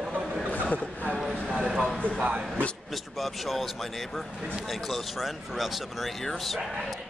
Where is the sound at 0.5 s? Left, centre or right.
Left.